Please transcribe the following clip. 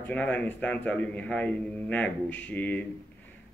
Acționarea în instanță a lui Mihai Neagu și